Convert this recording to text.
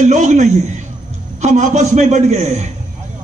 लोग नहीं है, हम आपस में बट गए हैं।